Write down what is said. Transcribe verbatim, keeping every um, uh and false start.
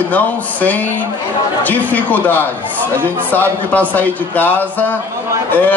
Não sem dificuldades. A gente sabe que para sair de casa é